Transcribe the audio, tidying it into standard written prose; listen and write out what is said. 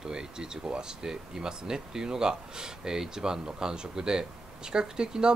115はしていますねっていうのが、一番の感触で、比較的ナン